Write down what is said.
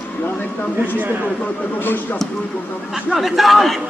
Janek tam musisz tego gościa z trójką tam.